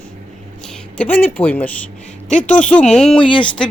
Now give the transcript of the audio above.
Тебе не поймеш. Ти то сумуєш, тобі.